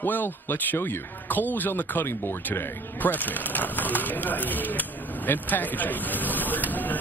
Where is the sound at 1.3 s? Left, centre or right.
Left.